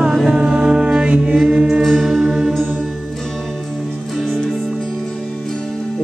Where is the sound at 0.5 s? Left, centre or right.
Centre.